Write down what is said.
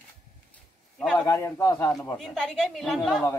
अब गाडी त सार्नुपर्छ। 3 तारिकै मिलन ल।